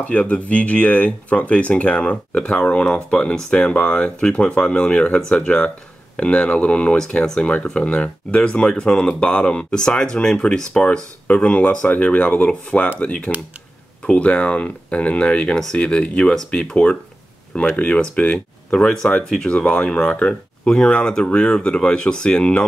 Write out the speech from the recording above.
You have the VGA front-facing camera, the power on-off button and standby, 3.5mm headset jack, and then a little noise-canceling microphone there. There's the microphone on the bottom. The sides remain pretty sparse. Over on the left side here, we have a little flap that you can pull down, and in there you're going to see the USB port for micro USB. The right side features a volume rocker. Looking around at the rear of the device, you'll see a number